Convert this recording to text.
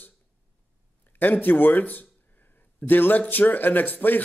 Empty words. They lecture and explain.